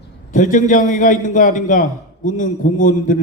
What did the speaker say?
결정장애가 있는가 아닌가 묻는 공무원들은.